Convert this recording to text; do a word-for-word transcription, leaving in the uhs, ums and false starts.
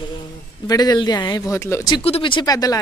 बड़े जल्दी आए हैं बहुत लोग। चिक्कू तो पीछे पैदल आ।